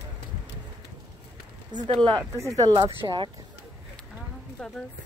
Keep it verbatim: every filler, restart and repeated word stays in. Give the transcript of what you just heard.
This is the love. This is the Love Shack. Um, Bubba's.